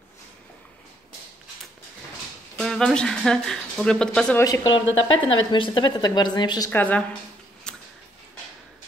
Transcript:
Powiem Wam, że w ogóle podpasował się kolor do tapety, nawet mi już ta tapeta tak bardzo nie przeszkadza.